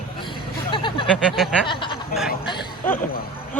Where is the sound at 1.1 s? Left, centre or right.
Centre.